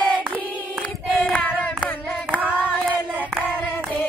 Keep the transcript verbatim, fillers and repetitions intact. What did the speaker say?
देगी, तेरा मन घायल कर।